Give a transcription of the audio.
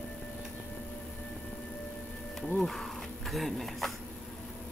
Ooh, goodness.